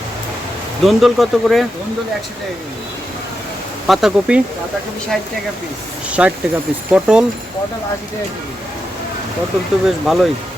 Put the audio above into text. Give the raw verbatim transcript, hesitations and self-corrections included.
ধুন্দল কত করে? ধুন্দল একশো টাকা কেজি। পাতাকপি? পাতাকপি ষাট টাকা পিস। ষাট টাকা পিস। পটল? পটল আশি টাকা কেজি। পটল তো বেশ ভালোই।